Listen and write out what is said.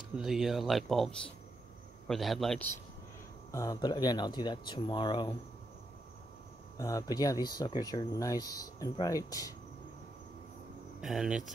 The light bulbs or the headlights. But again, I'll do that tomorrow. But yeah, these suckers are nice and bright. And it's